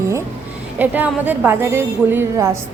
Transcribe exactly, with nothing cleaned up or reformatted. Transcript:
নিয়ে। এটা আমাদের বাজারের গলির রাস্তা।